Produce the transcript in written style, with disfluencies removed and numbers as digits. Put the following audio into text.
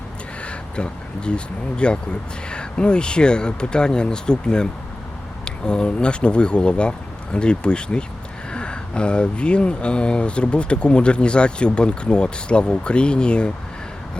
Так, дійсно, ну, дякую. Ну і ще питання наступне. Наш новий голова Андрій Пишний. Він зробив таку модернізацію банкнот «Слава Україні».